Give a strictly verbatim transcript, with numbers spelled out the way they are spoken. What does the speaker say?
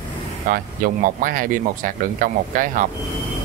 Rồi dùng một máy hai pin một sạc đựng trong một cái hộp.